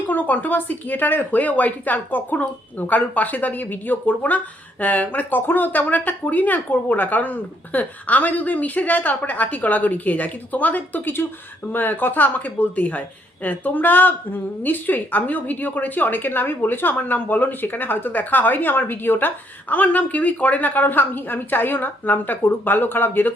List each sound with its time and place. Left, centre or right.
0.1 s a woman's voice: left